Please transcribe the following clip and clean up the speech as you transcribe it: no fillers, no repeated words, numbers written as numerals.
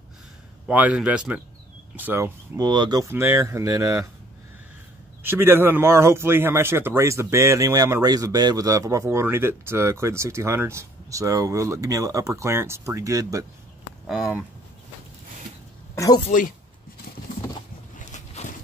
Wise investment. So we'll go from there, and then should be done tomorrow, hopefully. I'm actually got to raise the bed anyway. I'm going to raise the bed with a 4x4 underneath it to clear the 1600s. So it'll give me an upper clearance, pretty good, but hopefully.